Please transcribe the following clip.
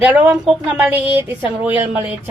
Dalawang Coke na maliit, isang Royal maliit.